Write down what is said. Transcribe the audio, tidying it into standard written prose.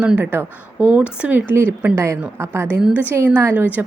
കേട്ടോ. ഓട്സ് വീട്ടിൽ ഇരിപ്പുണ്ടായിരുന്നു. അപ്പോൾ അതെന്ത് ചെയ്യുന്ന ആലോചിച്ചപ്പോൾ.